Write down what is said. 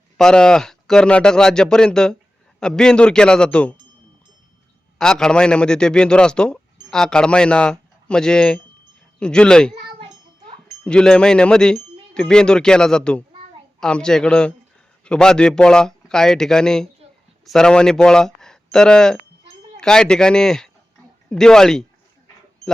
पार कर्नाटक राज्यापर्यंत बेंदूर केला जातो. आखाड महिन्यामध्ये ते बेंदूर असतो. आखाड महिना म्हणजे जुलै, जुलै महिन्यामध्ये ते बेंदूर केला जातो. आमच्या इकडं ह्यो भादवी पोळा, काही ठिकाणी सरावानी पोळा, तर काही ठिकाणी दिवाळी.